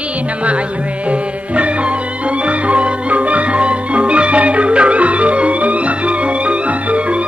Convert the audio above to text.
နှမအရွယ်။